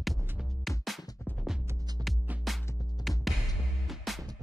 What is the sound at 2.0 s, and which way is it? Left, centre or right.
Music, right.